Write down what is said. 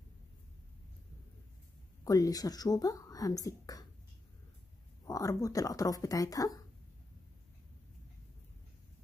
كل شرشوبة همسك واربط الأطراف بتاعتها.